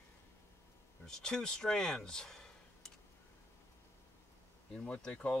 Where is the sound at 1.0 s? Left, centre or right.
Centre.